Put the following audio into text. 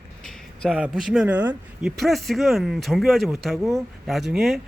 자, 보시면은 이 플라스틱은 정교하지 못하고 나중에